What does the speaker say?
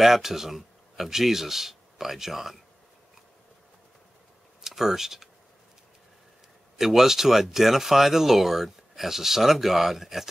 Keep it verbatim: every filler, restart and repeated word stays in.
Baptism of Jesus by John. First, it was to identify the Lord as the Son of God at the